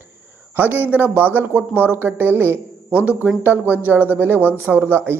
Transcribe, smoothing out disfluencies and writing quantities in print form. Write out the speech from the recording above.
ಹಾಗೆ ಇಂದಿನ ಬಾಗಲಕೋಟ್ ಮಾರುಕಟ್ಟೆಯಲ್ಲಿ ಒಂದು ಕ್ವಿಂಟಾಲ್ ಗೊಂಜಾಳದ ಬೆಲೆ 1000.